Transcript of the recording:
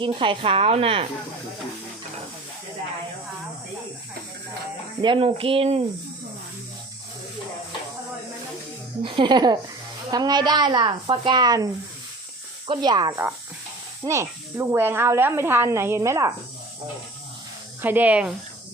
กินไข่ขาวน่ะ เดี๋ยวหนูกิน ทำไงได้ล่ะประการ ก็อยากอ่ะ เนี่ยลุงแหวงเอาแล้วไม่ทันน่ะ เห็นไหมล่ะ ไข่แดง